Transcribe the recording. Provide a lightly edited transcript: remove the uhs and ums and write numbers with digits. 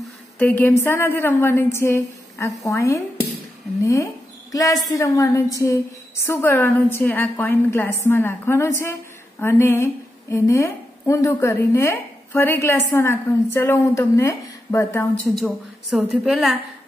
તે ગેમ શાનાથી રમવાની છે? આ કોઈન અને ગ્લાસથી રમવાનું છે. શું કરવાનું છે? આ કોઈન ગ્લાસમાં નાખવાનું છે અને એને ઊંધું કરીને ફરી ગ્લાસમાં નાખવાનું. ચલો, હું તમને બતાવું છું. જો, સૌથી પહેલા.